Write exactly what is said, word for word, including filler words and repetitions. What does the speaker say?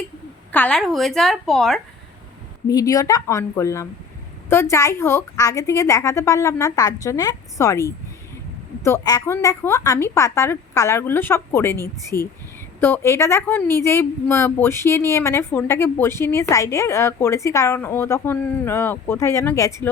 Colour হয়ে যাওয়ার পর ভিডিওটা অন করলাম। তো যাই হোক, আগে থেকে দেখাতে পারলাম না, তার জন্যে সরি। তো এখন দেখো আমি পাতার কালারগুলো সব করে নিচ্ছি। তো এটা দেখো নিজেই বসিয়ে নিয়ে, মানে ফোনটাকে বসিয়ে নিয়ে সাইডে করেছি, কারণ ও তখন কোথায় যেন গেছিলো।